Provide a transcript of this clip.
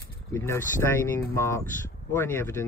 with no staining marks or any evidence.